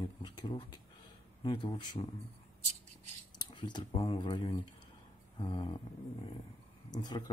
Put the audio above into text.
Нет маркировки. Ну, это, в общем, фильтр, по-моему, в районе инфракрасного.